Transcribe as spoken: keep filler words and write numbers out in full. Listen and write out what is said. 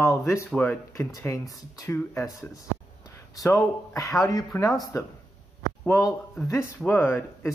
While this word contains two S's. So, how do you pronounce them? Well, this word is